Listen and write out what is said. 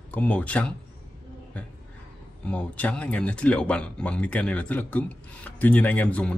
Có màu trắng. Đấy, màu trắng anh em nhé, chất liệu bằng bằng niken này là rất là cứng. Tuy nhiên anh em dùng.